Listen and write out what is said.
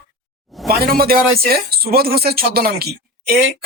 5 নম্বর দেওয়া রয়েছে সুবোধ ঘোষের ছদ্মনাম কি? এ.